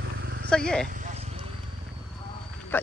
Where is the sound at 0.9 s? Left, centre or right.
Right.